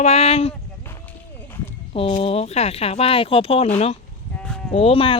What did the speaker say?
ว่าง โอ้ ค่ะ ค่ะ ไหว้ขอพรเหรอเนาะ โอ้ มา